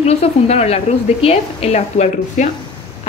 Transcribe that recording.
Incluso fundaron la Rus de Kiev en la actual Rusia.